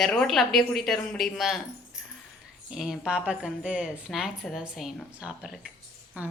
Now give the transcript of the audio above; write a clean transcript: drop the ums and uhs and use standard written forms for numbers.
ரோட்டில் அப்படியே கூட்டிகிட்டு வர முடியுமா? என் பாப்பாவுக்கு வந்து ஸ்நாக்ஸ் ஏதாவது செய்யணும் சாப்பிட்றதுக்கு.